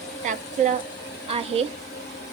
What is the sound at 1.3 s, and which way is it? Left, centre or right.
Speech, right.